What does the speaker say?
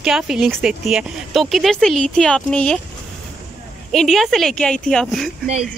क्या फीलिंग्स देती है। तो किधर से ली थी आपने ये? इंडिया से लेके आई थी आप? नहीं।